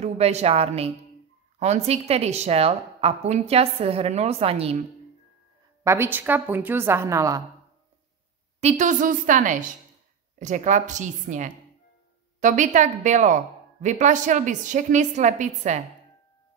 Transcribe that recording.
Drůbežárny. Honzík tedy šel a Punťa se hrnul za ním. Babička Punťu zahnala. Ty tu zůstaneš, řekla přísně. To by tak bylo, vyplašil bys všechny slepice.